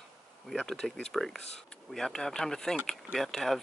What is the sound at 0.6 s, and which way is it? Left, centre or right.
Speech, centre.